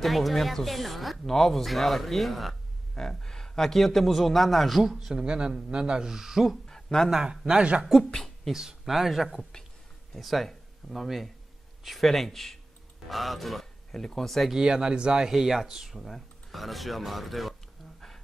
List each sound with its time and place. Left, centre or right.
0.0 s a man's voice: centre
2.9 s a man's voice: centre
5.0 s speech: centre
6.1 s speech: centre
6.7 s a sound: centre
7.1 s speech: centre
8.0 s speech: centre
8.5 s a man's voice: centre
14.5 s speech: centre
15.3 s speech: centre
16.0 s a man's voice: centre